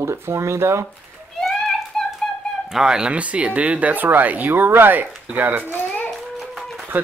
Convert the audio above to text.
Hold it for me, though. All right, let me see it, dude. That's right. You were right. We gotta put